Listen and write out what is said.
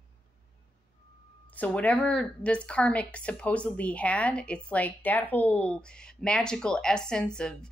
So whatever this karmic supposedly had, it's like that whole magical essence of